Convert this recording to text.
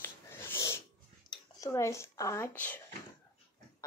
तो गाइस आज।